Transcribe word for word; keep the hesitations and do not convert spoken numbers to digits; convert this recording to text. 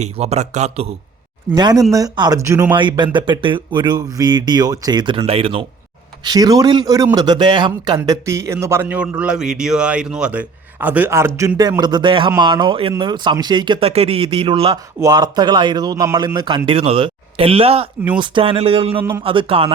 വബറകാതുഹു. ഞാനിന്ന് അർജുനുമായി ബന്ധപ്പെട്ട് ഒരു വീഡിയോ ചെയ്തിട്ടുണ്ടായിരുന്നു. ഷിറൂരിൽ ഒരു മൃതദേഹം കണ്ടെത്തി എന്ന് പറഞ്ഞുകൊണ്ടുള്ള വീഡിയോ ആയിരുന്നു അത്. അത് അർജുന്റെ മൃതദേഹമാണോ എന്ന് സംശയിക്കത്തക്ക രീതിയിലുള്ള വാർത്തകളായിരുന്നു നമ്മളിന്ന് കണ്ടിരുന്നത്. എല്ലാ ന്യൂസ് ചാനലുകളിൽ നിന്നും അത് കാണാൻ.